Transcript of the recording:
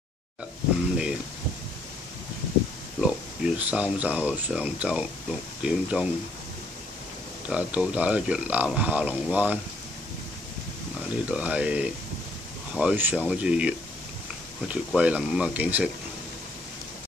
15年6月30號上晝6點鐘，就到達咗越南下龍灣。呢度係海上好似桂林咁嘅景色。